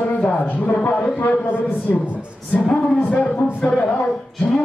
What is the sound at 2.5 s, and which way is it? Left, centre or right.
Speech, centre.